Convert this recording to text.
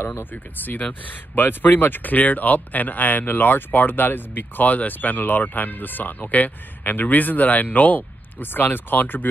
I don't know if you can see them, but it's pretty much cleared up, and a large part of that is because I spend a lot of time in the sun, okay? And the reason that I know the sun is contributing